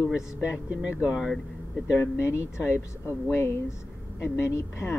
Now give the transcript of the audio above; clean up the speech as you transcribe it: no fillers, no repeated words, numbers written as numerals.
Respect and regard that there are many types of ways and many paths.